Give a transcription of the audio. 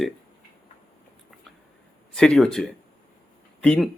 সেটি হচ্ছে 3।